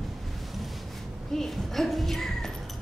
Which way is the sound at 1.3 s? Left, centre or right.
Centre.